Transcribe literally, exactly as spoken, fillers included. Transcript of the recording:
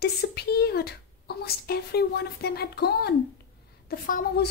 Disappeared. Almost every one of them had gone. The farmer was